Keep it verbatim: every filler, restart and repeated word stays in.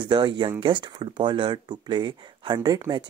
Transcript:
The youngest footballer to play hundred matches.